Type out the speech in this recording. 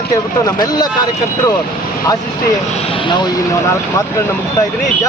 ಅಂತ ಹೇಳ್ಬಿಟ್ಟು ನಮ್ಮೆಲ್ಲ ಕಾರ್ಯಕರ್ತರು ಆಶಿಸಿ ನಾವು ಈ ನಾಲ್ಕು ಮಾತುಗಳನ್ನ ಮುಗಿಸ್ತಾ ಇದ್ದೀನಿ.